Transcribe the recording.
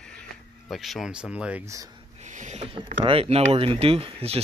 Like showing some legs. All right, now what we're gonna do is just